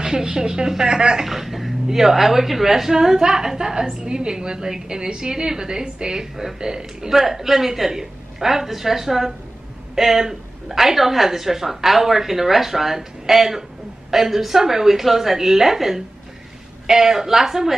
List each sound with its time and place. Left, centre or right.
0.0 s speech: centre
1.2 s speech: centre; by 7.1 s right
7.1 s speech: centre